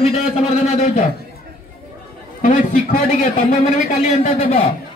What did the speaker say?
ବିଦାୟ ସମ୍ବର୍ଦ୍ଧନା ଦଉଛ। ତମେ ଶିଖ ଟିକେ, ତମେ ମାନେ ବି କାଲି ଏନ୍ତା ଦେବ।